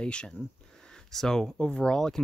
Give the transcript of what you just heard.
So overall, it can